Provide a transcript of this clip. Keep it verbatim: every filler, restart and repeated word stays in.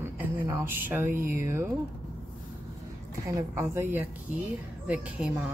And then I'll show you kind of all the yucky that came off.